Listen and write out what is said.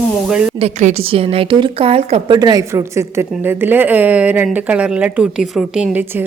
മുകളിൽ ഡെക്കറേറ്റ് ചെയ്യാനായിട്ട് ഒരു 1/4 cup dry fruits എടുത്തിട്ടുണ്ട്. ഇതിൽ രണ്ട് കളറിലെ ടൂട്ടി ഫ്രൂട്ടി ഉണ്ട്.